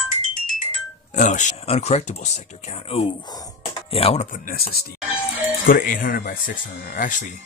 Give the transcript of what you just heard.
Oh, uncorrectable sector count. Oh, yeah, I want to put an SSD. Let's go to 800 by 600. Actually,